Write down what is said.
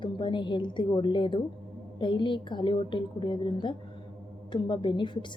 ತುಂಬಾ ಹೆಲ್ತಿಗೆ ಒಳ್ಳೆಯದು. ಡೈಲಿ ಖಾಲಿ ಹೊಟ್ಟೆಲಿ ಕುಡಿಯೋದ್ರಿಂದ ತುಂಬ ಬೆನಿಫಿಟ್ಸ್.